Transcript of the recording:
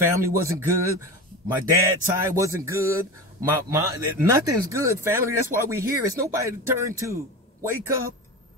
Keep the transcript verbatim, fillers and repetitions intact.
Family wasn't good. My dad's side wasn't good. My, my, nothing's good, family. That's why we here. It's nobody to turn to. Wake up.